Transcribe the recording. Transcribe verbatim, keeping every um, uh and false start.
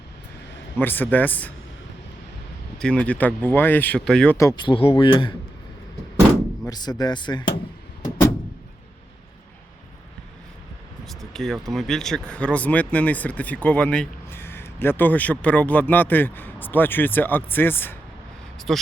Mercedes. От іноді так буває, що Toyota обслуговує Мерседеси. Ось такий автомобільчик розмитнений, сертифікований. Для того, щоб переобладнати, сплачується акциз.